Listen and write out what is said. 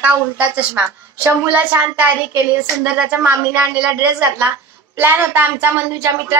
का उलटा चष्मा. शंभूला छान तयारी केली, सुंदर त्याच्या मामीने आणलेला ड्रेस घातला. प्लॅन होता आमचा मन्नूच्या मित्रा.